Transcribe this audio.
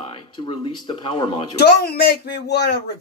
To release the power module. Don't make me want to.